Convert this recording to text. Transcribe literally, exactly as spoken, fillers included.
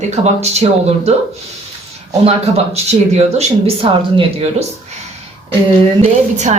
Kabak çiçeği olurdu. Onlar kabak çiçeği diyordu. Şimdi biz sardunya diyoruz. Ee, bir tane.